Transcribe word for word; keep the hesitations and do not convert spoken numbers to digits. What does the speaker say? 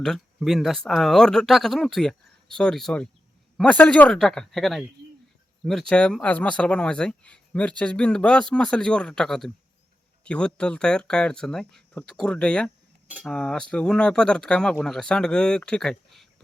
Order बिंदास order टाकायचं म्हणतो या. सॉरी सॉरी, मसाल्याची ऑर्डर टाका, हे का नाही? मिरच्या आज मसाला बनवायचा आहे. मिरच्याची बिंद बस मसाल्याची ऑर्डर टाका तुम्ही, ती होत तयार, काय अडचण नाही. फक्त कुरड्या या. अं, असलं उन्हाळी पदार्थ काय मागू नका. सांडगं ठीक आहे.